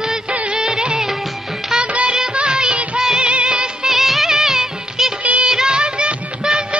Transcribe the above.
गुजरे, अगर वो इधर से किसी रोज।